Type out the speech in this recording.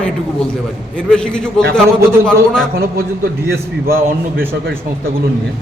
এটুকু বলতে পারি, এর বেশি কিছু বলতে আপাতত পারবো না। এখনো পর্যন্ত ডিএসপি বা অন্য বেসরকারি সংস্থাগুলো নিয়ে।